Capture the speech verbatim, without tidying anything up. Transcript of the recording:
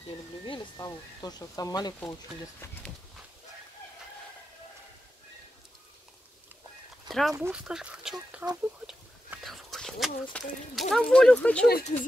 Я люблю Велес, там тоже, там Маликову чудес хорошо. Траву, скажи, хочу, траву хочу, траву хочу, травулю хочу.